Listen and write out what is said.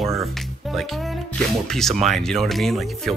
Like, get more peace of mind, you know what I mean? Like you feel